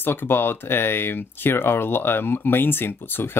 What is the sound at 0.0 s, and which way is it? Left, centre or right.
Speech, left.